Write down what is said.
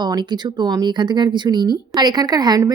অনেক কিছু। তো আমি এখান থেকে আর কিছু নিইনি। আর এখানকার হ্যান্ডমেড।